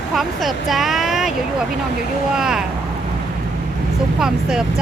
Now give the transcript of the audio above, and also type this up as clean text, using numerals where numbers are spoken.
พร้อมเสิร์ฟจ้ายั่วๆพี่น้องยั่วๆซุปพร้อมเสิร์ฟจ